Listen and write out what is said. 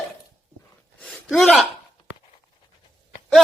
Tura.